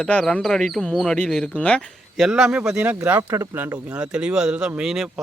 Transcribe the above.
2.5 அடி டு 3 அடியில் இருக்குங்க. எல்லாமே பார்த்தீங்கன்னா கிராஃப்டட் பிளான்ட், ஓகேங்களா? தெளிவாக அதில் தான் மெயினே.